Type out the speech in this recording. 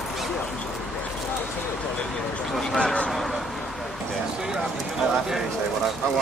I say what I